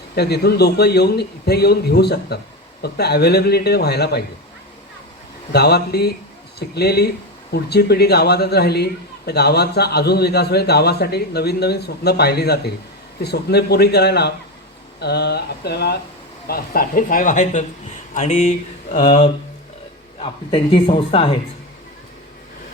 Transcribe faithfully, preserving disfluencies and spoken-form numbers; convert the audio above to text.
तर तिथून लोक येऊन इथे येऊन घेऊ शकतात, फक्त अवेलेबिलिटी व्हायला पाहिजे. गावातली शिकलेली पुढची पिढी गावातच राहिली तर गावाचा अजून विकास होईल. गावासाठी नवीन नवीन स्वप्न पाहिली जातील. ती स्वप्ने पुरी करायला अ, आपल्याला बा- साठे साहेब आहेतच आणि अ, आप त्यांची संस्था आहेच.